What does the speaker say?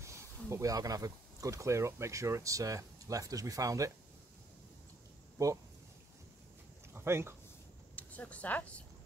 But we are going to have a good clear up, make sure it's left as we found it. But I think success.